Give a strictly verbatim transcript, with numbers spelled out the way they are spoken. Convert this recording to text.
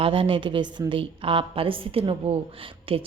అనేది వేస్తుంది. ఆ పరిస్థితి నువ్వు తెచ్చు.